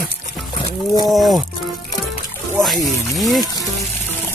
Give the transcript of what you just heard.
Wow. Wah, ini.